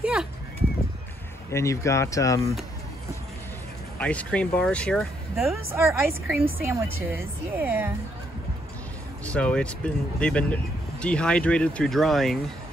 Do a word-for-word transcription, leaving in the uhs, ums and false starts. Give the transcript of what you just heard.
Yeah. And you've got um, ice cream bars here. Those are ice cream sandwiches, yeah. So it's been, they've been dehydrated through drying.